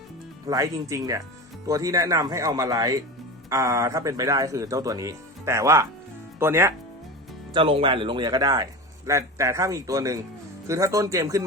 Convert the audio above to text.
Ride จริง ๆ เนี่ย ตัวที่แนะนำให้เอามา ride ถ้าเป็นไปได้คือเจ้าตัวนี้ แต่ว่าตัวเนี้ย จะลง van หรือลง rear ก็ได้และแต่ถ้ามีอีกตัวหนึ่งคือถ้าต้นเกมขึ้น